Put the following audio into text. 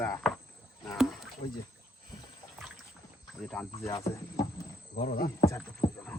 না, ওই যে টানতে যে আছে। বড় না? চারটে পড়ে গেল।